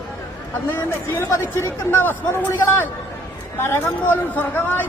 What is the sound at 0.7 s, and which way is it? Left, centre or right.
A man's voice, left.